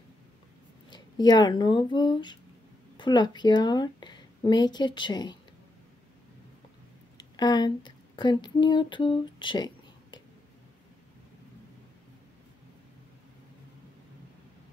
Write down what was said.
Yarn over, pull up yarn, make a chain and continue to chaining.